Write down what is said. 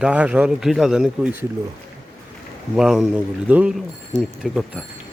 ঢাকা শহরে কিটা জানি কইছিল 52 গুলি, দৌড় মিথ্যে কথা।